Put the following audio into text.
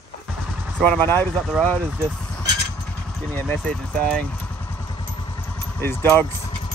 So one of my neighbours up the road has just given me a message and saying his dog's